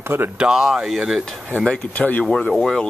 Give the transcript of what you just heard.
Put a dye in it, and they could tell you where the oil